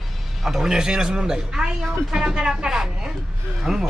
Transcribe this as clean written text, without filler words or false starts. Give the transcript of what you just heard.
あと俺の SNS 問題よ。はいよ、カラカラカラね。頼むわ。